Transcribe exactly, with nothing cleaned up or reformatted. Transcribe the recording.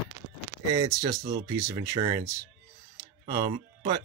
It's just a little piece of insurance. Um, but